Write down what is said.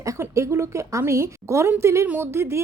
এখন এগুলোকে আমি গরম তেলের মধ্যে দিয়ে